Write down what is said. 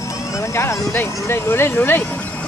Người bên trái là lùi đi, lùi đi, lùi đi, lùi đi.